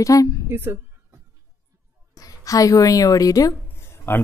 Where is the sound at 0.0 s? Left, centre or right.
Left.